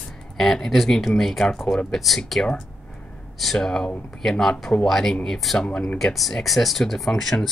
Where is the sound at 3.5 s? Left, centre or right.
Centre.